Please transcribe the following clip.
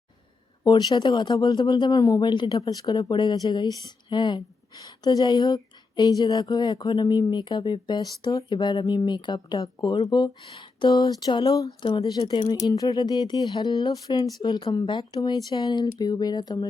ওর সাথে কথা বলতে বলতে আমার মোবাইলটি ঢাপাস করে পড়ে গেছে গাইস। হ্যাঁ, তো যাই হোক, এই যে দেখো এখন আমি মেকআপে ব্যস্ত, এবার আমি মেকআপটা করব। তো চলো তোমাদের সাথে আমি ইন্ট্রোটা দিয়ে দিই। Hello friends, welcome back to my channel Piu Bera. তোমরা।